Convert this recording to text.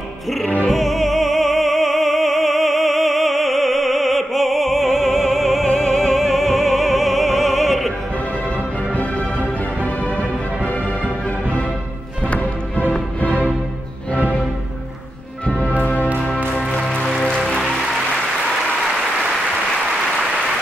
Crepar.